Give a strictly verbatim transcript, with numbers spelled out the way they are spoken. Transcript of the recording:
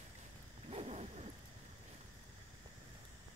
(no speech)